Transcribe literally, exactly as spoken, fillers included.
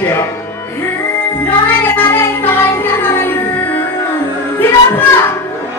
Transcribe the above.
Mnaonaje baadaye nitawaimbia kama hivi? Sinapoa.